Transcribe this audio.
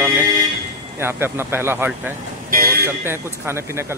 में यहाँ पे अपना पहला हॉल्ट है और चलते हैं कुछ खाने पीने का।